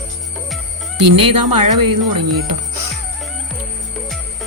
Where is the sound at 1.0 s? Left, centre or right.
Right.